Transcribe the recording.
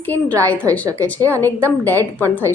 Skin dry થઈ શકે છે અને એકદમ ડેડ પણ થઈ.